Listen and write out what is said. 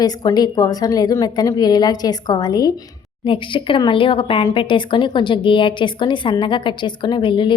వేసుకోండి, ఎక్కువ అవసరం లేదు. మెత్తని ప్యూరీలాగా చేసుకోవాలి. నెక్స్ట్ ఇక్కడ మళ్ళీ ఒక ప్యాన్ పెట్టేసుకొని కొంచెం గీ యాడ్ చేసుకొని సన్నగా కట్ చేసుకున్న వెల్లుల్లి.